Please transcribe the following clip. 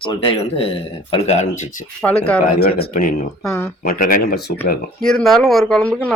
ஒரு காய் வந்து பழுக்க ஆரம்பிச்சிருச்சு. பழுக்க பாதியோட கட் பண்ணிடணும். மற்ற காயெல்லாம் பார்த்து சூப்பராக இருக்கும். இருந்தாலும் ஒரு குழம்புக்கு.